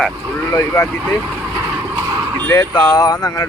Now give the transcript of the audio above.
Full ഒഴിവാക്കിയിട്ട് ഇതിലേ താന്ന് അങ്ങനെ.